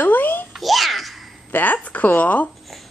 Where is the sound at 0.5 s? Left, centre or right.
Centre.